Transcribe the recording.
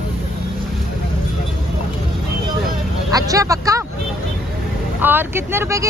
अच्छा पक्का? और कितने रुपए के?